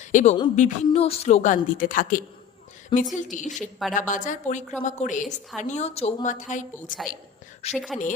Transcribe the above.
এবং বিভিন্ন স্লোগান দিতে থাকে। মিছিলটি শেখপাড়া বাজার পরিক্রমা করে স্থানীয় চৌমাথায় পৌঁছায়। সেখানে